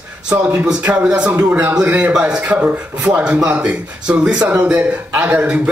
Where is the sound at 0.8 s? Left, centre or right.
Centre.